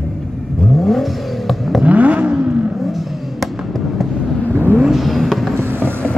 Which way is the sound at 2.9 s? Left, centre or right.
Centre.